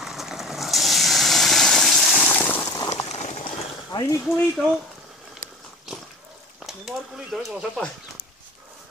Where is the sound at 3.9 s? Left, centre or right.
Left.